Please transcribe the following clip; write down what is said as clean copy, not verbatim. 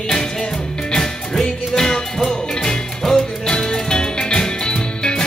Town, drinking alcohol, poking around.